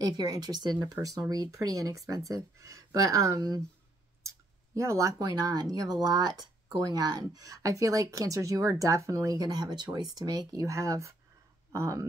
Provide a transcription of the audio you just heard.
If you're interested in a personal read, pretty inexpensive. But you have a lot going on. You have a lot going on. I feel like, Cancers, you are definitely going to have a choice to make. You have